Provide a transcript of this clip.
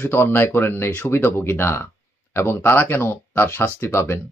অন্যায় করেন নাই, সুবিধাভোগী না, এবং তারা কেন তার শাস্তি পাবেন?